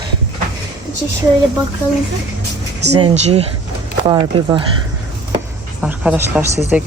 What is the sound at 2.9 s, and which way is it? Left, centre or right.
Speech, centre.